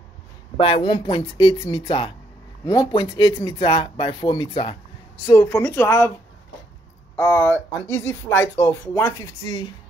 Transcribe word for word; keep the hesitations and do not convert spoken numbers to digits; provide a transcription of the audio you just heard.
by one point eight meter, one point eight meter by four meter. So for me to have uh, an easy flight of one fifty.